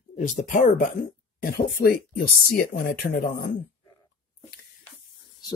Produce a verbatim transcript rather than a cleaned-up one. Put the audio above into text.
There's the power button, and hopefully you'll see it when I turn it on. So